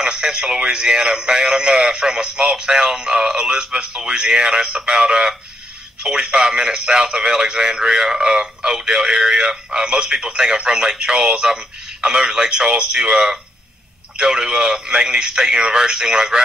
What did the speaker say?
Of Central Louisiana, man. I'm from a small town, Elizabeth, Louisiana. It's about 45 minutes south of Alexandria, Oakdale area. Most people think I'm from Lake Charles. I moved to Lake Charles to go to McNeese State University when I